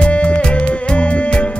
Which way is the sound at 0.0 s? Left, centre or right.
Left.